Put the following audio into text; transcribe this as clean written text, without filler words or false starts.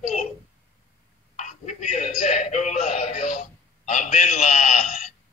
We be in attack. Go live, y'all. I've been live.